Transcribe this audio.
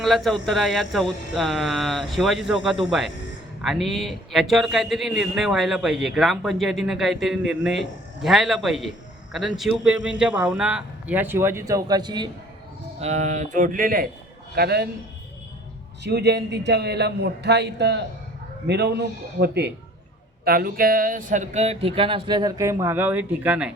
चांगला चौथरा या शिवाजी चौकात उभा आहे आणि याच्यावर काहीतरी निर्णय व्हायला पाहिजे. ग्रामपंचायतीनं काहीतरी निर्णय घ्यायला पाहिजे, कारण शिवप्रेमींच्या भावना ह्या शिवाजी चौकाशी जोडलेल्या आहेत. कारण शिवजयंतीच्या वेळेला मोठा इथं मिरवणूक होते. तालुक्यासारखं ठिकाण असल्यासारखं हे महागाव हे ठिकाण आहे.